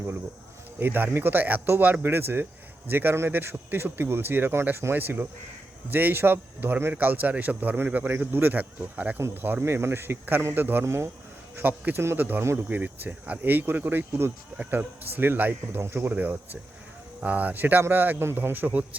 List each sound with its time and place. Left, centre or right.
0.8 s speech: right
10.8 s speech: right
11.5 s speech: right
16.1 s speech: right